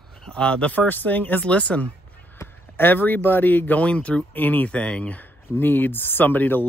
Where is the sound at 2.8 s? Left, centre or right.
Left.